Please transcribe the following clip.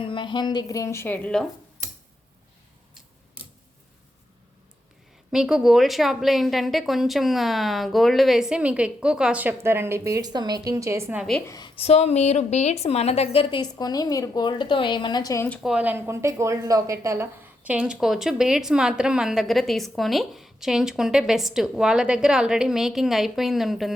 Mehndi green షేడ్లో. మీకు gold షాప్లో ఏంటంటే కొంచెం గోల్డ్ వేసి మీకు ఎక్కువ కాస్ట్ చెప్తారండి బీడ్స్తో మేకింగ్ చేసినవి. సో మీరు బీడ్స్ మన దగ్గర తీసుకొని మీరు గోల్డ్తో ఏమన్నా చేయించుకోవాలనుకుంటే గోల్డ్ లాకెట్ అలా చేయించుకోవచ్చు. బీడ్స్ మాత్రం మన దగ్గర తీసుకొని చేయించుకుంటే బెస్ట్. వాళ్ళ దగ్గర ఆల్రెడీ మేకింగ్ అయిపోయింది ఉంటుంది.